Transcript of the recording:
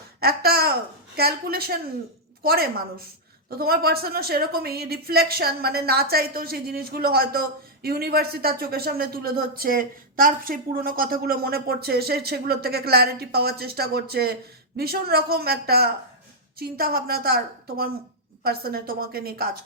একটা ক্যালকুলেশন করে মানুষ। তো তোমার পার্সনও সেরকমই রিফ্লেকশন, মানে না চাইতেও সেই জিনিসগুলো হয়তো ইউনিভার্সিটি তার চোখের সামনে তুলে ধরছে, তার সেই পুরনো কথাগুলো মনে পড়ছে, সে সেগুলোর থেকে ক্ল্যারিটি পাওয়ার চেষ্টা করছে। ভীষণ রকম একটা চিন্তা ভাবনা তার, তোমার পার্সনের তোমাকে নিয়ে কাজ।